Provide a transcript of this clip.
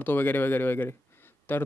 वगैरे वगैरे वगैरे. तर.